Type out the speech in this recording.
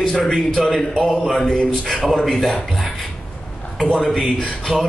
That are being done in all our names. I want to be that black. I want to be Claude.